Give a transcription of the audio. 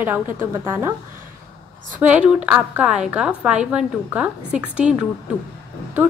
Doubt है तो बताना। स्क्वायर रूट आपका आएगा 512 का 16√2, तो।